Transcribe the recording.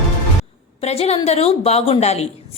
ప్రజలందరూ బాగుండాలి.